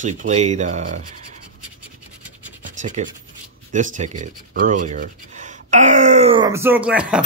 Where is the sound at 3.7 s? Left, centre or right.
Right; by 7.2 s centre.